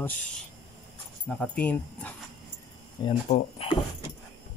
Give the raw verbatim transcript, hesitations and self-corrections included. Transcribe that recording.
Naka-tint. Ayan po.